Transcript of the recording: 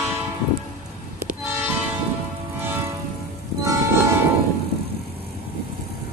(no speech)